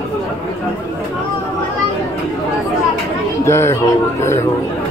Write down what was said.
जय हो, जय हो।